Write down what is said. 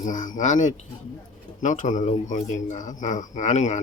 5 5နဲ့ဒီနောက်ထောင်နှစ်လုံးပေါင်းခြင်းက5 5နဲ့5။